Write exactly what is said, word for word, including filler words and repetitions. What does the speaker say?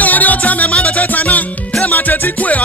Ọ̀rí ọ̀tá mẹ́ma bẹ̀tẹ̀ tánà, ẹ̀ máa tẹ̀tí kú ẹ̀.